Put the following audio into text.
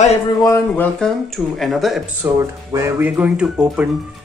Hi everyone, welcome to another episode where we are going to open